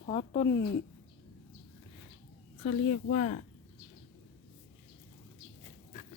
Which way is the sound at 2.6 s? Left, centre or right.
Left.